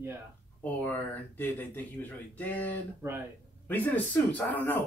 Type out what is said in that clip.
Yeah. Or did they think he was really dead? Right. But he's in his suit, so I don't know.